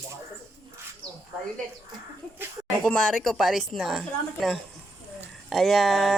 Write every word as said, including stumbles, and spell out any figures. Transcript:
Violet. Ang kumare ko, paalis na. Na. Ayan.